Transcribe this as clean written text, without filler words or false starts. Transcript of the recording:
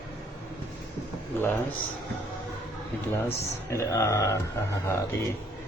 Glass glass, আরে।